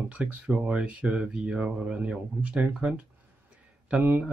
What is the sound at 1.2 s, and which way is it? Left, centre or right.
Speech, centre.